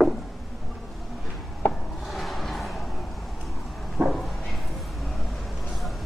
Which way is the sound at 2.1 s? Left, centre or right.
Centre.